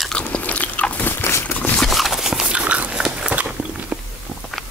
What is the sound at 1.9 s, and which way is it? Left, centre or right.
Clip-clop, centre.